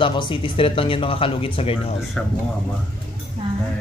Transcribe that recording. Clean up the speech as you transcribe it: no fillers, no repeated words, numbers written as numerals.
Davao City. Street lang yan mga kalugit sa guardhouse. Sa mo, ama.